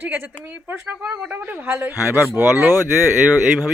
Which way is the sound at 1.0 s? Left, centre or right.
Centre.